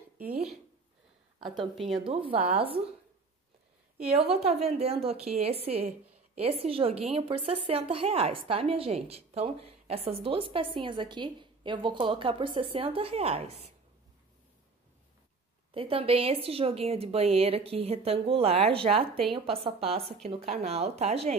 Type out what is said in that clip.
E a tampinha do vaso. E eu vou estar vendendo aqui esse joguinho por R$ 60, tá, minha gente? Então, essas duas pecinhas aqui eu vou colocar por R$ 60. Tem também esse joguinho de banheira aqui retangular, já tem o passo a passo aqui no canal, tá, gente?